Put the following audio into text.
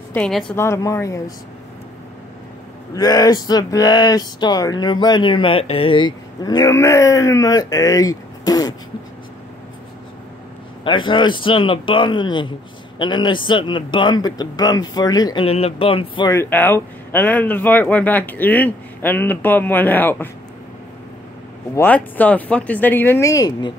Dang, that's a lot of Marios. There's the blaster, numa numa a, numa numa a. I saw sat in the bum, and then they sat in the bum, but the bum farted, and then the bum farted out, and then the fart went back in, and then the bum went out. What the fuck does that even mean?